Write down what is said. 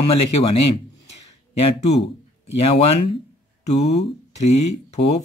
लेख्यो भने यहाँ 2, यहाँ 1 2 3 4।